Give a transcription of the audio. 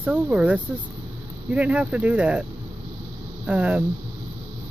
Silver. This is, you didn't have to do that.